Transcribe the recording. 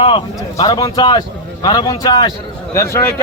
1250, 1250, 150।